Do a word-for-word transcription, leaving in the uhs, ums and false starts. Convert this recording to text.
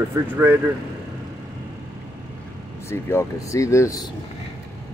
Refrigerator. See if y'all can see this.